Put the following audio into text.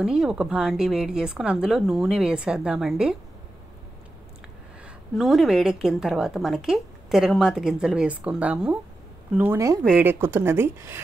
ఒక బాండి వేడి చేసుకుని అందులో నూనె వేసేద్దామండి. నూనె వేడెక్కిన తర్వాత మనకి తిరగమాత గింజలు వేసుకుందాము. నూనె వేడెక్కుతున్నది.